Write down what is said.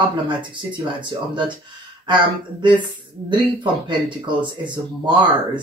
Problematic situatie, omdat this drie van Pentacles is Mars.